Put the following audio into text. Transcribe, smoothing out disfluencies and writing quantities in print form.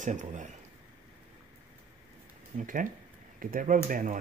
Simple then. Okay, get that rubber band on.